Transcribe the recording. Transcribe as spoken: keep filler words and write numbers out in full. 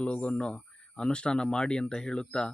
ಲೋಗೋವನ್ನು ಅನುಷ್ಠಾನ ಮಾಡಿ ಅಂತ ಹೇಳುತ್ತಾ.